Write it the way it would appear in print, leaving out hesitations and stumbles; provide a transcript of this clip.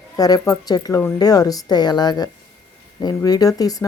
కరివేపాకు చెట్లు ఉండి అరుస్తాయి. అలాగా నేను వీడియో తీసిన.